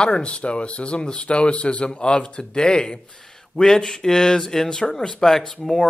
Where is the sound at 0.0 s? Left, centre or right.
Left.